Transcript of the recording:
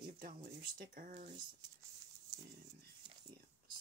You've done with your stickers. And yeah.